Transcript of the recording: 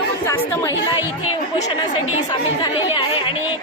जास्त महिला इथे उपोषणासाठी सामील झालेले आहे आणि.